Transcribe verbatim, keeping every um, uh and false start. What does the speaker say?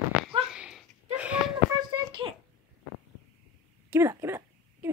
What? There's one in the first aid kit. Give me that, give me that. Give me.